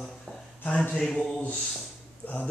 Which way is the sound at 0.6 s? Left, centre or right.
Left.